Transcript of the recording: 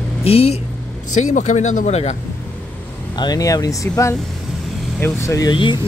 Y seguimos caminando por acá. Avenida principal, Eusebio G.